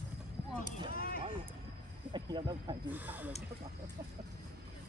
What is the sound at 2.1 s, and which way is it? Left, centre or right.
Speech, centre.